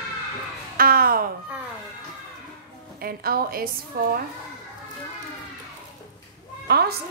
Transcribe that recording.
Owl. Owl. And O is for